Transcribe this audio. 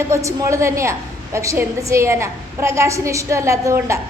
കൊച്ചുമോള് തന്നെയാ. പക്ഷെ എന്ത് ചെയ്യാനാ, പ്രകാശിന് ഇഷ്ടമല്ലാത്തതുകൊണ്ടാ.